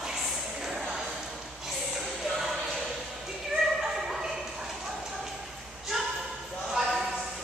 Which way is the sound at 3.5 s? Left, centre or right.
Centre.